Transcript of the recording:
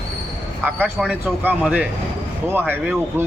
आकाशवाणी चौकामध्ये तो हायवे उखडून.